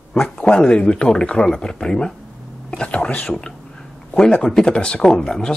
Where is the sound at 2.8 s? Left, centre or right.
Left.